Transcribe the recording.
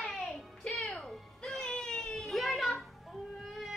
2, 3. We are not.